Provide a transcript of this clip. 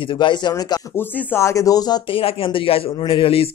तो गाइस उन्होंने उसी साल के 2013 के अंदर गाइस उन्होंने रिलीज।